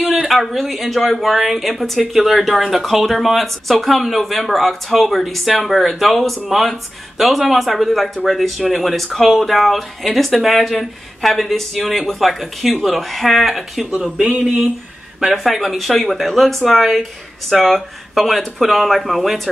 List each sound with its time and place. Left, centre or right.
0.2 s speech: centre
14.2 s speech: right
15.3 s speech: centre